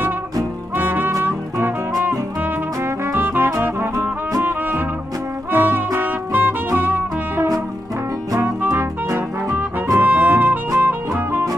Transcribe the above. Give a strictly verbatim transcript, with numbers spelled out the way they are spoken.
(no speech)